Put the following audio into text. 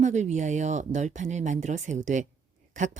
성막을 위하여 널판을 만들어 세우되 각.